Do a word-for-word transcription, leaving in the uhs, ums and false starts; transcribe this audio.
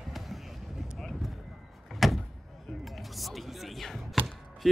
Steezy.